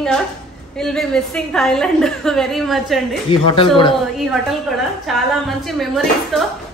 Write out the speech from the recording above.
Will be missing Thailand very much అండి. ఈ hotel కూడా. ఈ హోటల్ కూడా చాలా మంచి మెమరీస్ తో.